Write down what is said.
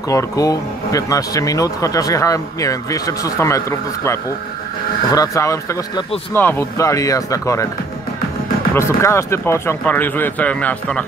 Korku 15 minut, chociaż jechałem, nie wiem, 200-300 metrów do sklepu. Wracałem z tego sklepu, znowu dali jazda korek. Po prostu każdy pociąg paraliżuje całe miasto na